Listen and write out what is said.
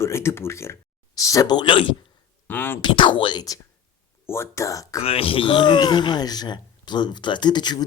Берете бургер. З цибулею? Підходить. Отак. А ну давай же. Платити чи ви.